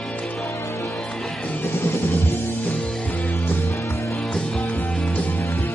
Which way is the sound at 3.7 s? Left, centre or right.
Left.